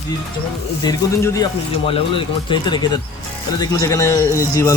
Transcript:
যেমন দীর্ঘদিন যদি আপনি যদি ময়লাগুলো এরকম ট্রেতে রেখে দেন, তাহলে দেখবেন সেখানে জীবাণু।